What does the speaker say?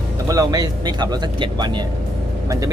สมมติเราไม่ขับรถสัก7 วันเนี่ย มันจะไม่